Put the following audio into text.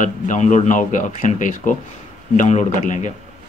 Download now के option पे इसको डाउनलोड कर लेंगे।